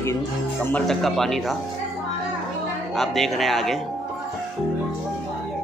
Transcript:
कमर तक का पानी था, आप देख रहे हैं आगे।